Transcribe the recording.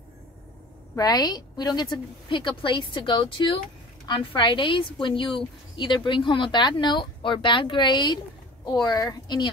Right? We don't get to pick a place to go to on Fridays when you either bring home a bad note or bad grade or any of